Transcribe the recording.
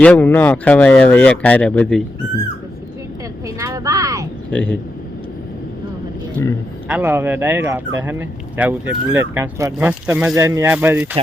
એવું ન ખવાય હવે એક હારે બધી. ફિલ્ટર થઈને આવે બાય. હાલો હવે ડાયરો આપણે હે ને જવું છે બુલેટ કાંસવા. મસ્ત મજાની આ બાજુ.